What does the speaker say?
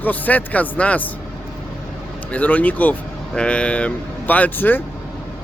Tylko setka z nas, z rolników, walczy.